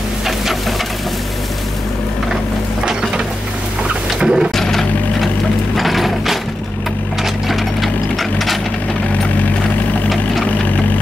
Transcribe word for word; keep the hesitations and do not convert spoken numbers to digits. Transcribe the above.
(no speech)